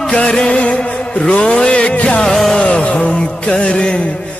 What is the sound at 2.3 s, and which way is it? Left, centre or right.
Music, centre.